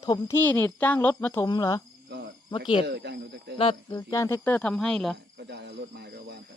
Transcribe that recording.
ถมที่นี่จ้างรถมาถมเหรอ ก็ มาเกต แทรกเตอร์จ้างรถแทรกเตอร์ แล้วจ้างแทรกเตอร์ทำให้เหรอ ก็จะเอารถมาก็ว่านไป